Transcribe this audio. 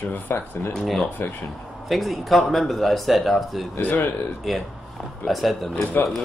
Of fact, isn't it? Yeah. Not fiction. Things that you can't remember that I've said after. Is there? Yeah, I said them. Is that the